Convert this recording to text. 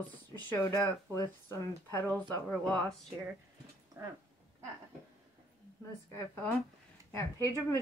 Showed up with some petals that were lost here. This guy fell. Yeah, Page of